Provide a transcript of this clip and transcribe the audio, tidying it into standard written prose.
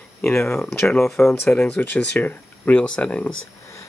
You know, general phone settings, which is your real settings.